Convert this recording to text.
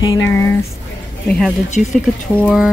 Containers. We have the Juicy Couture.